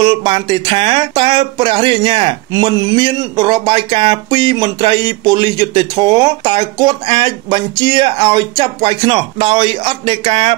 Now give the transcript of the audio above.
បានទេថា តើព្រះរាជអាជ្ញាមិនមានរបាយការណ៍ពីមន្ត្រីប៉ូលីសយុត្តិធម៌ តើគាត់អាចបញ្ជាឲ្យចាប់វាយខ្នោះដោយអត់ដីកា?